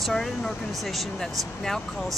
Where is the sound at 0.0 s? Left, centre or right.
Centre.